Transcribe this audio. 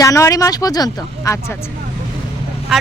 জানুয়ারি মাস পর্যন্ত। আচ্ছা আচ্ছা। আর